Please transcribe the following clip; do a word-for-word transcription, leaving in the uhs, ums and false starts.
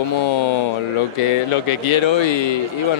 Como lo que, lo que quiero y, y bueno.